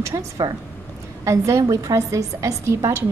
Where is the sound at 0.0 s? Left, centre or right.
Right.